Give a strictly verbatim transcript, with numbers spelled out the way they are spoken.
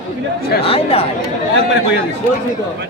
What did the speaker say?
নাই নাই, একবারে কইয়া দিছি। বলছি তো।